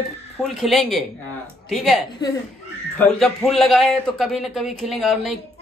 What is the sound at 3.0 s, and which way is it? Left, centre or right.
A woman's voice, centre.